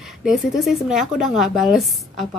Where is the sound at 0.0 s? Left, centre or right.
Centre.